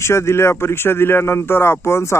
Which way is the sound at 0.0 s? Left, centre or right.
Left.